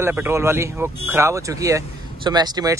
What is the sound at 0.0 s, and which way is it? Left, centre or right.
Speech, centre.